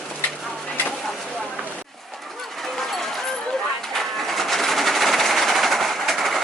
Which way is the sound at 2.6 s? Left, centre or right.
Centre.